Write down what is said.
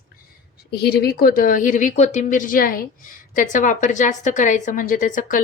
हिरवी कोथिंबीर जी आहे त्याचा वापर जास्त करायचा, म्हणजे त्याचा कलर.